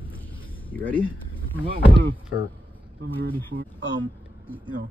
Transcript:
You ready? What am I ready for? You know.